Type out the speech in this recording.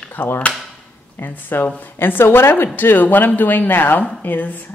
Color. And so what I would do, what I'm doing now is